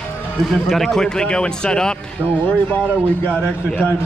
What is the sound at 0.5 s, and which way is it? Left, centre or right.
Speech, centre.